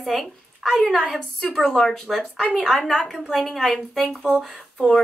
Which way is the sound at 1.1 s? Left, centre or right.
Centre.